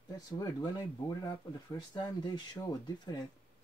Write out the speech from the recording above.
That's weird. When I booted up the first time, they show a different.